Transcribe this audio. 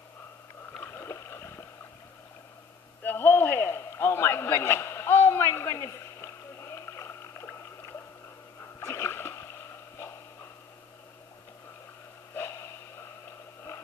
The whole head. Oh my goodness. Oh my goodness.